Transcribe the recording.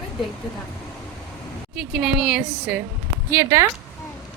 দেখতে থাকো। কি কিনে নিয়ে এসছে? কি এটা?